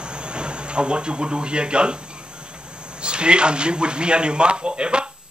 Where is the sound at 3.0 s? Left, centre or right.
Right.